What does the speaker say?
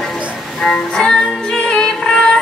Janji.